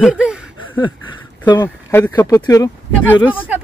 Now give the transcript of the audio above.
Tamam, hadi kapatıyorum. Gidiyoruz.